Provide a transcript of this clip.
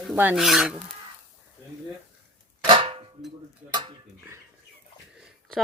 বানিয়ে নেব।